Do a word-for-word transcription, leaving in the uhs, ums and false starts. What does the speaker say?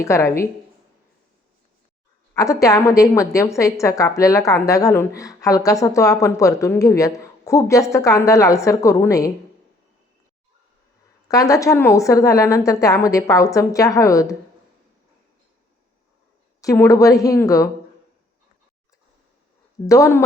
करावी. आता त्यामध्ये एक मध्यम साईजचा कापलेला कांदा घालून हलकासा तो आपण परतून घेऊयात. खूप जास्त कांदा लालसर करू नये. कांदा छान मऊसर झाल्यानंतर त्यामध्ये पाव चमचा हळद, चिमूटभर हिंग, दोन.